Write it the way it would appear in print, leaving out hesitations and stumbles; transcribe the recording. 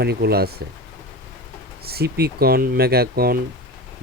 খোলা আছে, সিপিকন, মেগাকন।